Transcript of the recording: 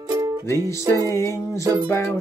These things about.